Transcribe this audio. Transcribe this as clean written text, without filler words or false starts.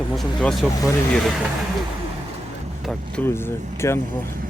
Можемо для вас його перевірити. Так, друзі, Кенго.